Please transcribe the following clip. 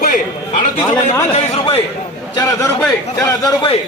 38 रुपये, 39 रुपये, 4000 रुपये, 4000 रुपये.